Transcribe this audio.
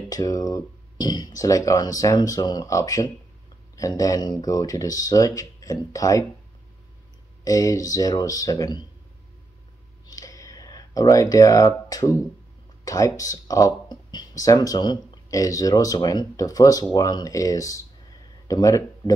To select on Samsung option and then go to the search and type A07. Alright, there are two types of Samsung A07. The first one is the